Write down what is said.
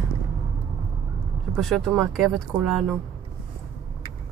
שפשוט הוא מעכב את כולנו.